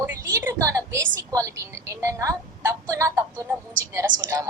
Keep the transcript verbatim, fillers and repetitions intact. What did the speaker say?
ஒரு லீடருக்கான பேசிக் குவாலிட்டி என்னன்னா, தப்புனா தப்புன்னு மூஞ்சிக்கு நேரா சொல்றாங்க.